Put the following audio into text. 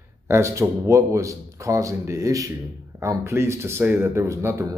As to what was causing the issue, I'm pleased to say that there was nothing